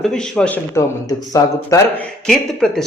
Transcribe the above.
విశ్వాసంతో ముందుకు సాగుతారు. కీర్తి ప్రతిష్ట.